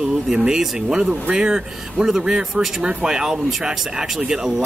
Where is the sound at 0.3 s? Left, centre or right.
Centre.